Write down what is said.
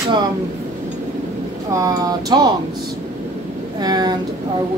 Some tongs, and I